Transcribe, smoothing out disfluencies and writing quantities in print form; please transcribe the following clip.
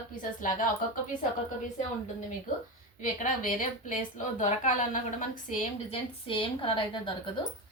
Pieces లాగా ఒక్కొక్క piece ఒక్కొక్క పీసే ఉంటుంది మీకు. ఇవి ఎక్కడ వేరే ప్లేస్లో దొరకాలన్నా కూడా మనకి same design same colour అయితే దొరకదు.